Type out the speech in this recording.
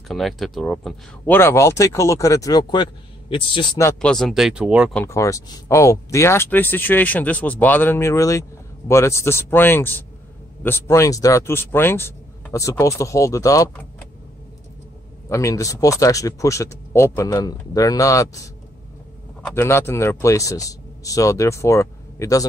Connected or open, whatever. I'll take a look at it real quick. It's just not pleasant day to work on cars. Oh, the ashtray situation, this was bothering me really, but it's the springs. The springs, there are two springs that's supposed to hold it up. I mean, they're supposed to actually push it open, and they're not in their places. So therefore, it doesn't